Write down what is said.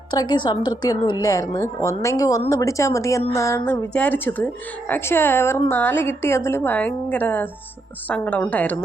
അത്രയ്ക്ക് സംതൃപ്തിയൊന്നും ഇല്ലായിരുന്നു. ഒന്നെങ്കിൽ ഒന്ന് പിടിച്ചാൽ മതി എന്നാണ് വിചാരിച്ചത്. പക്ഷേ വെറും 4 കിട്ടിയതിൽ ഭയങ്കര സങ്കടമുണ്ടായിരുന്നു.